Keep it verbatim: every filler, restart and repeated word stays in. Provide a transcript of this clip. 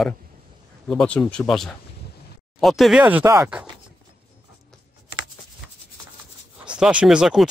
Zobaczymy przy barze. O, ty wiesz, tak! Strasznie mnie zakłóca.